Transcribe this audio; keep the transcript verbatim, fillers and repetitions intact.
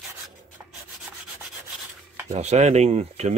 Now sanding to